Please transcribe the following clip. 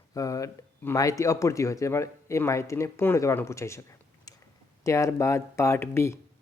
માહિતી અપૂરતી હોય, તેમાં એ માહિતીને પૂર્ણ કરવાનું પૂછાઈ શકે. ત્યારબાદ પાર્ટ બી.